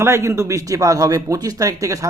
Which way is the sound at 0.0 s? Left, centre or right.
Right.